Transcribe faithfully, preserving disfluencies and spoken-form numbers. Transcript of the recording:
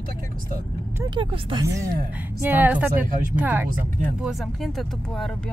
Tak jak ostatnio. Tak jak ostatnio. Nie, Nie, ostatnio tak, zajechaliśmy i to było zamknięte. Było zamknięte, to była robiona.